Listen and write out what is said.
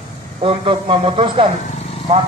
Untuk memutuskan.